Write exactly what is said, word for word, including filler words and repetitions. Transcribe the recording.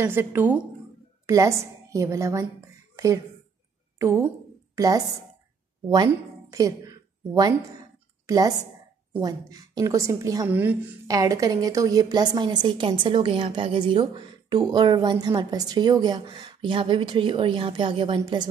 से two plus ये वाला वन, फिर two plus one, फिर one plus one. इनको सिंपली हम ऐड करेंगे तो ये प्लस माइनस से ही कैंसिल हो गया, यहाँ पे आ गया ज़ीरो, टू और वन हमारे पास थ्री हो गया, यहाँ पे भी थ्री और यहाँ पे आ गया वन प्लस।